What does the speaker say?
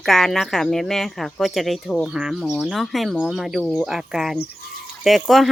การนะคะแม่ๆค่ะ ก็จะได้โทรหาหมอเนาะให้หมอมาดูอาการ แต่ก็